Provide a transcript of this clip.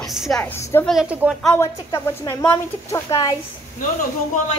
Yes, guys, don't forget to go on our TikTok, which is my mommy TikTok, guys. No, don't go on my